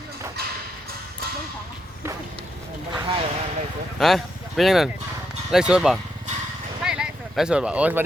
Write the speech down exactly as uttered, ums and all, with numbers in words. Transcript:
ฮะเป็นยังไงไลฟ์สดบ่ ใช่ไรสด ไลฟ์สดบ่โอ้ยสวัสดี.